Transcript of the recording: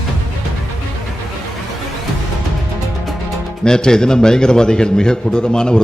நேற்றைய தினம் பயங்கரவாதிகள் மிக கொடூரமான ஒரு